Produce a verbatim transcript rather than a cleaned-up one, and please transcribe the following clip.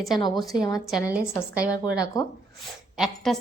চান অবশ্যই আমার চ্যানেলে সাবস্ক্রাইবার করে রাখো। একটা।